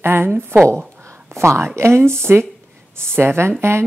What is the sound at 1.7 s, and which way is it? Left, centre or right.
Speech, right.